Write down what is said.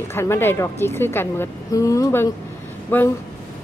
คันมันได้ดอกจิกคือกันหมด เบิ่ง เบิ่ง